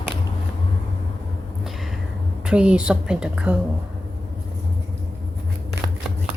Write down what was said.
Three of Pentacles.